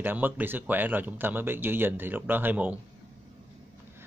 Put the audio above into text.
Đã mất đi sức khỏe rồi chúng ta mới biết giữ gìn thì lúc đó hơi muộn.